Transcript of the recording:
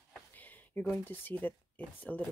You're going to see that it's a little